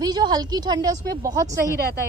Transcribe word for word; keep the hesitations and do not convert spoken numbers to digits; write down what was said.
अभी जो हल्की ठंड है उसमें बहुत सही रहता है।